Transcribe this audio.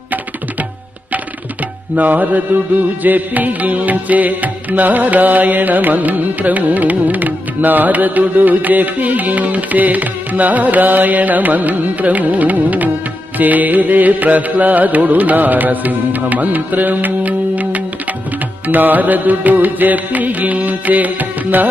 నారదుడు జపించే నారాయణ మంత్రము, నారదుడు జపించే నారాయణ మంత్రము, చేరే ప్రహ్లాదుడు నారసింహ మంత్రము. నారదుడు జపించే.